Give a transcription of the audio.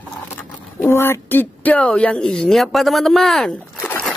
Wadidaw, yang ini apa teman-teman?